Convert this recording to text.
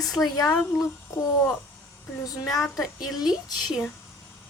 Кисле яблуко плюс м'ята і лічі.